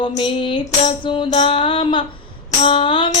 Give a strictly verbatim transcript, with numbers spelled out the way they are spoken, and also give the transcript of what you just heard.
મિત્ર સુદામા આવે.